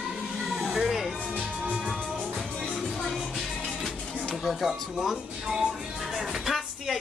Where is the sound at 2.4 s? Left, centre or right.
Centre.